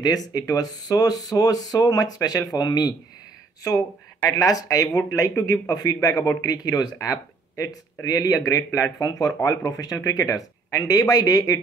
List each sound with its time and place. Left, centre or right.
0.0 s speech: left
3.6 s speech: left